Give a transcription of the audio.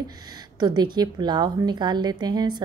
तो देखिए पुलाव हम निकाल लेते हैं।